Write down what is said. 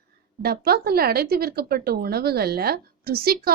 டப்பாக்களில் அடைத்து விற்கப்பட்ட உணவுகளில் ருசிக்காக.